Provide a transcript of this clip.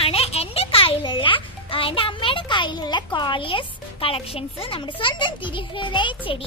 ആണ് എന്റെ കയ്യിലുള്ള, എന്റെ അമ്മയുടെ കയ്യിലുള്ള കോളിയസ് കളക്ഷൻസ്. നമ്മുടെ സ്വന്തം തിരുഹൃദയ ചെടി.